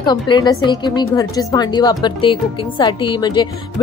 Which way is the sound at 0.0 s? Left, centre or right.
Centre.